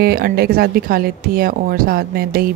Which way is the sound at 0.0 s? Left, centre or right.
Right.